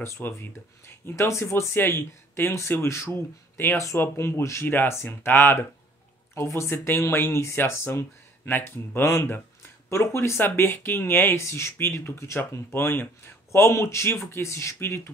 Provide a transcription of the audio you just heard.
Para sua vida. Então, se você aí tem o seu Exu, tem a sua Pombagira assentada, ou você tem uma iniciação na Quimbanda, procure saber quem é esse espírito que te acompanha, qual o motivo que esse espírito